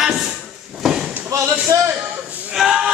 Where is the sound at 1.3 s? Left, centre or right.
Right.